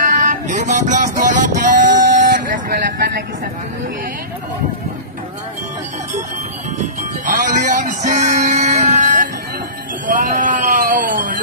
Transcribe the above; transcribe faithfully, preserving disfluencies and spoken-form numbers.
lima belas dua puluh delapan. lima belas dua puluh delapan lagi satu ya. Aliansi. Wow.